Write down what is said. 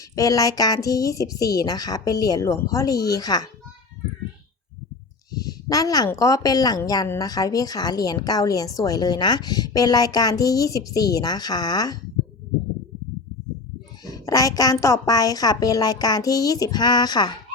เป็นรายการที่ 24 นะคะ เป็นเหรียญหลวงพ่อลีค่ะ ด้านหลังก็เป็นหลังยันนะคะพี่ขาเหรียญเก่าเหรียญสวยเลยนะ เป็นรายการที่ 24 นะคะ รายการต่อไปค่ะเป็นรายการที่ 25 ค่ะ